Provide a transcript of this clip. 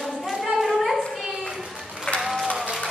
Zdenda Grunecký.